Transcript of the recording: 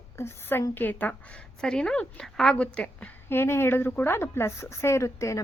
ಸಂಕೇತ, ಸರಿನಾ? ಆಗುತ್ತೆ. ಏನೇ ಹೇಳಿದ್ರು ಕೂಡ ಅದು ಪ್ಲಸ್ ಸೇರುತ್ತೆ.